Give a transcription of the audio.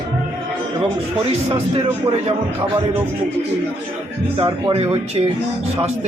এবং শরীর স্বাস্থ্যের ওপরে যেমন খাবারের রোগ মুক্তি, তারপরে হচ্ছে স্বাস্থ্যের।